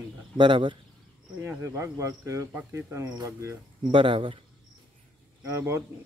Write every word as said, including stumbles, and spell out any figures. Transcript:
बराबर। तो यहाँ से भाग भाग के पाकिस्तान में भाग गया। बराबर। बहुत।